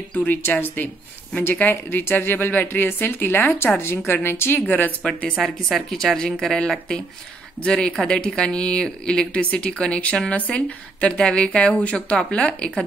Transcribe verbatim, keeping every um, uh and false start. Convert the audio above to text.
To recharge them. म्हणजे काय, rechargeable battery असेल, तिला चार्जिंग करण्याची गरज पडते, सारखी सारखी चार्जिंग करायला लागते. जर एखाद्या ठिकाणी इलेक्ट्रिसिटी कनेक्शन नसेल तर त्यावेळी काय होऊ शकतो, आपलं एखादं.